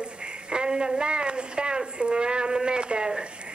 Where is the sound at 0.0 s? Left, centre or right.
Right.